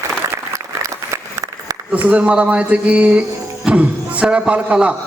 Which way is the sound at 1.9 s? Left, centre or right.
Centre.